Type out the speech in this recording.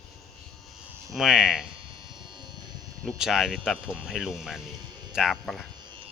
แม่ ลูกชายนี่ตัดผมให้ลุงมานี่จ้าบปะล่ะ